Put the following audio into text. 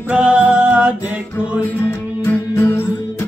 พระเดชคุณ